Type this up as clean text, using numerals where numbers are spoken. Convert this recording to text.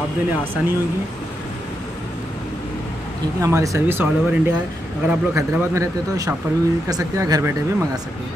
देने आसानी होगी। ठीक है, हमारी service all over India है। अगर आप लोग हैदराबाद में रहते हैं तो शॉप पर भी विजिट कर सकते हैं या घर बैठे भी मंगा सकते हैं।